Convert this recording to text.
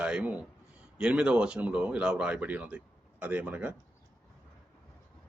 అధ్యాయము 8వ వచనంలో ఇలా వ్రాయబడి ఉన్నది. అదేమనగా,